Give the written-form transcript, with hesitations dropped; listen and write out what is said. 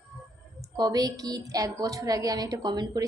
কবে কি এক বছর আগে আমি একটা কমেন্ট করে।